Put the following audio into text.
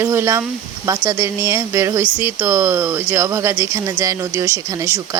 হইলাম বাচ্চাদের নিয়ে বের হইছি। তো ওই যে অভাগা যেখানে যায় নদীও সেখানে শুকায়।